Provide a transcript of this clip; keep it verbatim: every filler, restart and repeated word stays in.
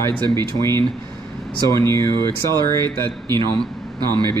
Hides in between. So when you accelerate that, you know, oh, maybe.